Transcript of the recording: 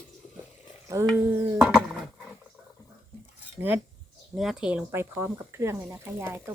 เออ เนื้อเทลงไปพร้อมกับเครื่องเลยนะคะยายต้ม